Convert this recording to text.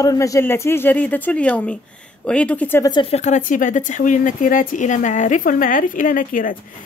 المجلة جريدة اليوم. أعيد كتابة الفقرة بعد تحويل النكرات إلى معارف والمعارف إلى نكرات.